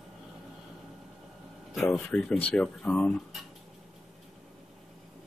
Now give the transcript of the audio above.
Dial frequency up or down.